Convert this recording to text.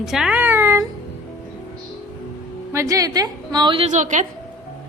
छान मज्जा येते माऊच्या झोक्यात.